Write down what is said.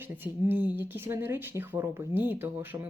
Ні. Якісь венеричні хвороби? Ні, того, що ми.